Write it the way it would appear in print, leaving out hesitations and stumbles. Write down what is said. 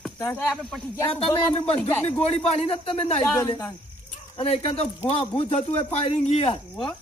તો આપણે પટી ગયા. તમે એની બંદૂકની ગોળી પાડીને જ તમે નાઈ દો લે. અને એકાંત તો ભૂ ભૂ થતું હોય ફાયરિંગ યાર.